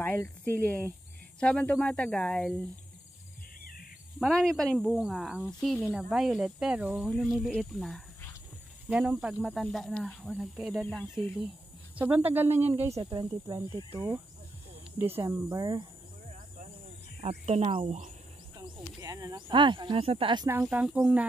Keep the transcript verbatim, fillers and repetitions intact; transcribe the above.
Violet sili. So, habang tumatagal, marami pa rin bunga ang sili na violet, pero lumiliit na. Ganon pag matanda na o nagkaedad na ang sili. Sobrang tagal na niyan guys, eh, twenty twenty-two December up to now. Ah, nasa taas na ang kangkong na.